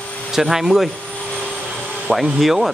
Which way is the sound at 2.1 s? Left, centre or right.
Centre.